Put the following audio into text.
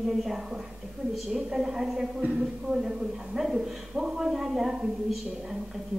Illallahu wahdahu la sharika lahu, lahul mulku wa lahul hamdu wa huwa ala kulli shay'in qadir.